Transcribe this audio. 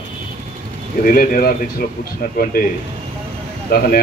ఈ రిలే నిరాహార దీక్షలో కూర్చున్నటువంటి దహ.